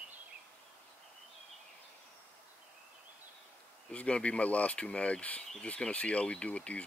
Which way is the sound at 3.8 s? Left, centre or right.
Left.